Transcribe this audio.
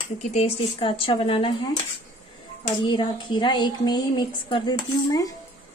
क्योंकि टेस्ट इसका अच्छा बनाना है। और ये रहा खीरा, एक में ही मिक्स कर देती हूँ मैं।